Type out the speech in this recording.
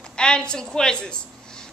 And some quizzes.